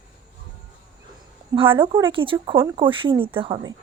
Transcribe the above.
ভালো করে কিছুক্ষণ কষিয়ে নিতে হবে।